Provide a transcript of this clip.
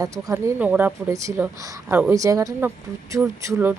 এতখানি নোংরা পড়েছিল। আর ওই জায়গাটা না প্রচুর ঝুলো।